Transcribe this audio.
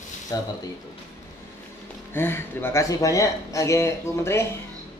Seperti itu. Terima kasih banyak, Age Bu Menteri.